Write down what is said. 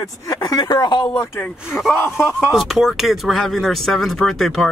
And they were all looking. Those poor kids were having their 7th birthday party.